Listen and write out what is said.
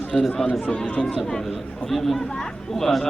Wtedy z panem przewodniczącym powiemy, uważam.